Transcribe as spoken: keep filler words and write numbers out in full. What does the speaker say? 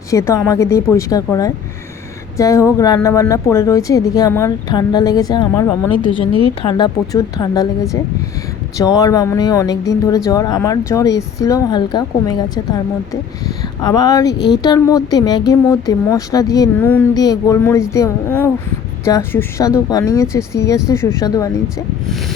সে তো আমাকে দিয়ে পরিষ্কার করায়। যাই হোক, রান্না বান্না পড়ে রয়েছে। এদিকে আমার ঠান্ডা লেগেছে, আমার মামনির দুজনেরই ঠান্ডা, প্রচুর ঠান্ডা লেগেছে। জ্বর, মামনির অনেক দিন ধরে জ্বর। আমার জ্বর এসেছিলো, হালকা কমে গেছে। তার মধ্যে আবার এইটার মধ্যে ম্যাগির মধ্যে মশলা দিয়ে, নুন দিয়ে, গোলমরিচ দিয়ে, উফ, যা সুস্বাদু বানিয়েছে, সিরিয়াসলি সুস্বাদু বানিয়েছে।